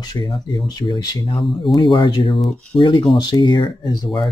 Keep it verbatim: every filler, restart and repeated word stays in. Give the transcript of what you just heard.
Three in it, you don't really see them. The only wires you're really gonna see here is the wires.